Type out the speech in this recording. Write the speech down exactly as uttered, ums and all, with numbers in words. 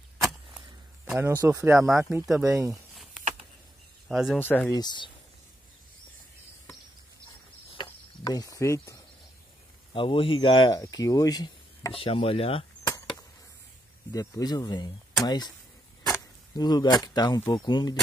Para não sofrer a máquina e também fazer um serviço bem feito. Eu vou irrigar aqui hoje, deixar molhar e depois eu venho. Mas no lugar que tá um pouco úmido,